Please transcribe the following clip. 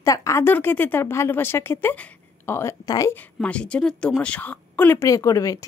তার আদর খেতে, তার ভালোবাসা খেতে। তাই মাসির জন্য তোমরা সকলে প্রে করবে।